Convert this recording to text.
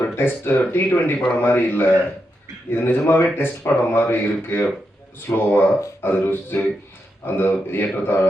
Test T20 படம் மாதிரி இல்லை, இது நிஜமாவே டெஸ்ட் படம் மாதிரி இருக்கு. ஸ்லோவாக அது ருசிச்சு அந்த ஏற்றத்தாழ.